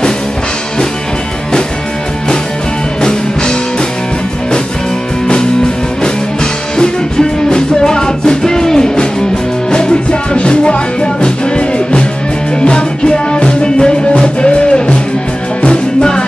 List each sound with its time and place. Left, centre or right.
3.0 s music: centre
6.8 s music: centre
10.3 s music: left